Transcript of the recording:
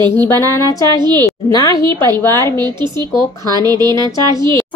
नहीं बनाना चाहिए, ना ही परिवार में किसी को खाने देना चाहिए।